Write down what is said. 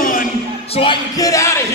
So I can get out of here.